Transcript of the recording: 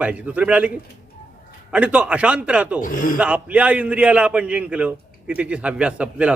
पाहिजे, दुसरं मिळाले की, आणि तो अशांत राहतो. तर आपल्या इंद्रियाला आपण जिंकलं की त्याची हव्यास संपलेला.